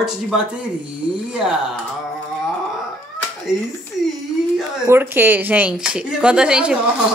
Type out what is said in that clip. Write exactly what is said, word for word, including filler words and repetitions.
De bateria. Ah, aí sim, galera. Porque, gente, quando a gente...